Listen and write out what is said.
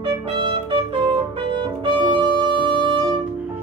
(no speech)